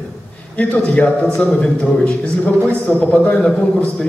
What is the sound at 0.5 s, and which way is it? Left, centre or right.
A man's voice, centre.